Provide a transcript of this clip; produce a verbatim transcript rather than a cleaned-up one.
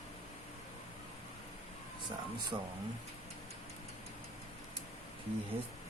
สามสอง T H.